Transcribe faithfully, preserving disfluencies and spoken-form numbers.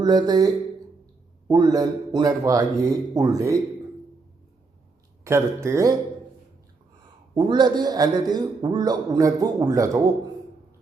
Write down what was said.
உள்ளது உள்ளல் உணர்வாயே உள்ளே. கருத்து: உள்ளது அல்லது உள்ள உணர்வு உள்ளதோ.